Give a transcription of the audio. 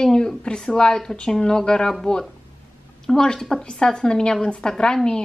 Присылают очень много работ. Можете подписаться на меня в Инстаграме.